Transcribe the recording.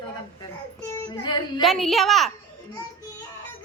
Pen ಇಲ್ಲಿ ಅವ.